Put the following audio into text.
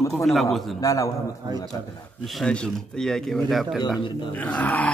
እኮ ፍላጎት ነው። ላላ ውሃ መጥፎ ነው፣ ያቃጥላል። እሺ እንትኑ ጥያቄ ወደ አብደላ።